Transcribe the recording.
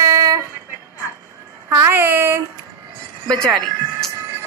हाय बेचारी।